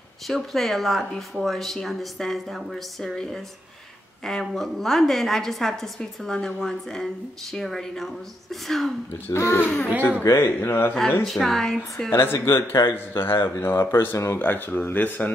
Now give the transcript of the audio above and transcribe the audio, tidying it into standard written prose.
She'll play a lot before she understands that we're serious. And with London, I just have to speak to London once and she already knows. So, Which is good. Which is great. You know, that's amazing. I'm trying to. And that's a good character to have, you know, a person who actually listens.